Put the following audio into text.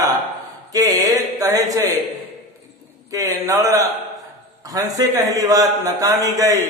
કે કહે છે કે નળ હંસે કહેલી વાત નકામી ગઈ.